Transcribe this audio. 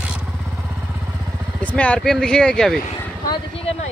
इसमें RPM दिखेगा क्या अभी? हाँ दिखेगा ना।